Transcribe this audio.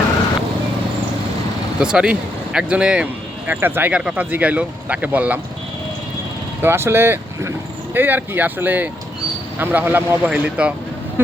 তো সরি, একজনে একটা জায়গার কথা জিগাইলো, তাকে বললাম। তো আসলে এই আর কি, আসলে আমরা হলাম অবহেলিত।